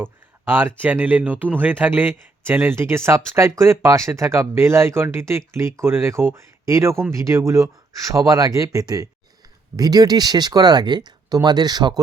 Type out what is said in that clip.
আর চ্যানেলে নতুন হয়ে থাকলে চ্যানেলটিকে সাবস্ক্রাইব করে পাশে থাকা বেল আইকনটিতে ক্লিক করে রেখো এইরকম ভিডিওগুলো সবার আগে পেতে। ভিডিওটি শেষ করার আগে তোমাদের সকল।